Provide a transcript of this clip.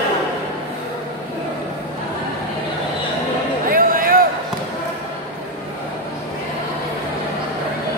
Ayo, ayo.